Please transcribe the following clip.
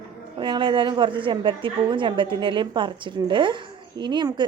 അപ്പോൾ ഞങ്ങൾ ഏതായാലും കുറച്ച് ചെമ്പരത്തി പൂവും ചെമ്പരത്തിന്റെ ഇലയും പറിച്ചിട്ടുണ്ട്. ഇനി നമുക്ക്